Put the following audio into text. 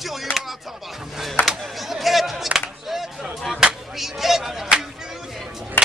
You know what I'm talking about. You catch what you let, be catch what you do.